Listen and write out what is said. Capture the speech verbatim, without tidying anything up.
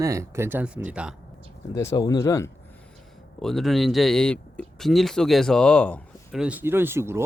괜찮습니다. 그래서 오늘은 오늘은 이제 이 비닐 속에서 이런, 이런 식으로.